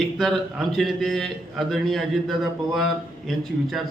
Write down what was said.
एकतर आमचे नेते आदरणीय अजितदादा पवार यांची विचार.